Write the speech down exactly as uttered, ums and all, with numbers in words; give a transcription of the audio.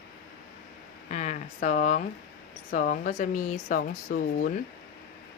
อ่าสอง สองก็จะมีสองศูนย์